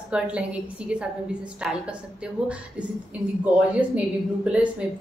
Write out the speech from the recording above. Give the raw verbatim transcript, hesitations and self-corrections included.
Skirt, लहंगे, किसी के साथ में भी इसे स्टाइल कर सकते हो। This is in the gorgeous navy blue colour. इसमें।